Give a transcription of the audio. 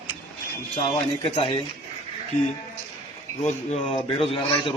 आमचं आव्हान एकच आहे की रोज बेरोजगार आहे तर.